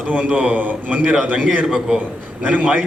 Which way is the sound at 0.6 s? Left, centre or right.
Right.